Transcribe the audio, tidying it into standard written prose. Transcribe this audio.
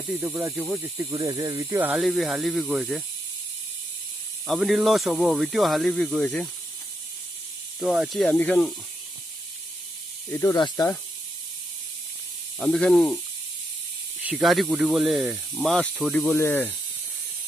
Etu para joborjosti kuri ase, video halibi, halibi koi ase. Apuni loss hobo, video halibi koi ase. To aji ami khan etu rasta ami khan shikari kuribole, mas dhoribole,